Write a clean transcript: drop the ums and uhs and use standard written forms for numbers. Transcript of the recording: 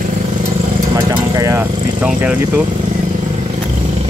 Semacam kayak dicongkel gitu.